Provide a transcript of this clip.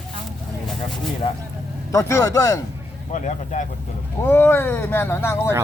อันนี้แหละครับตรงนี้ละ เจ้าซื้อด้วย บ่แล้วก็จ่ายเพิ่นตัวละ โอ้ยแม่นหน่อยนั่งก็ไว้